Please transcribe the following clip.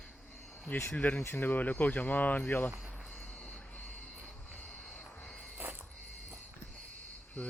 Yeşillerin içinde böyle kocaman bir alan. Şöyle.